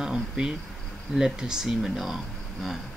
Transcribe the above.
អំពី letter C ម្ដងបាទ។